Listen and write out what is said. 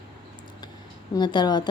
ఇంకా తర్వాత.